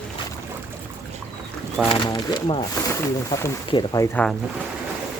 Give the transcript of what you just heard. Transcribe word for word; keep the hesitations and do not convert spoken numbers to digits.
ปลามาเยอะมากดีนะครับเป็นเขตอภัยทานครับ